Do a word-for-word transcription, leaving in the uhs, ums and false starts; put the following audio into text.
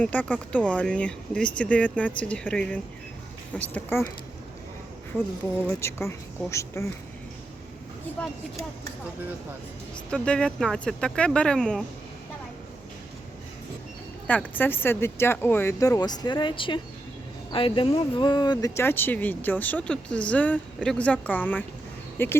Так актуальні. двісті дев'ятнадцять гривень. Ось така футболочка коштує. Типа отпечатки. сто дев'ятнадцять. сто дев'ятнадцять. Таке беремо. Давай. Так, це все дитя... Ой, дорослі речі. А йдемо в дитячий відділ. Що тут з рюкзаками? Які